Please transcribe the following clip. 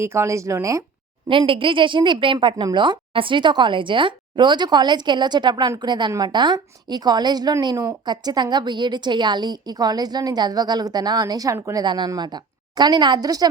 ఈ కాలేజ్లోనే. నేను డిగ్రీ చేసింది ఇబ్రహీంపట్నంలో అశ్రిత కాలేజ్. రోజు కాలేజ్కి వెళ్ళొచ్చేటప్పుడు అనుకునేదన్నమాట, ఈ కాలేజ్లో నేను ఖచ్చితంగా బీఈడి చేయాలి, ఈ కాలేజ్లో నేను చదవగలుగుతానా అనేసి అనుకునేదాన్ని అనమాట. కానీ నా అదృష్టం.